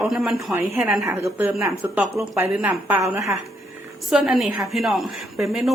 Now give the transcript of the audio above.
น้ำมันหอยแค่นั้นค่ะแล้วก็เติมน้ำสต๊อกลงไปหรือน้ำเปล่านะคะ ส่วนอันนี้ค่ะพี่น้องเป็นเมนู